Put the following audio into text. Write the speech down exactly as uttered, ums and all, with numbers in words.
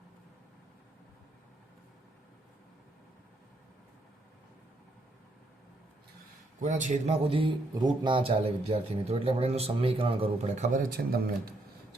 કોઈના છેદમાં કોઈ રૂટ ના ચાલે, વિદ્યાર્થી મિત્રો, એટલે આપણે એનું સમીકરણ કરવું પડે. ખબર જ છે ને તમને?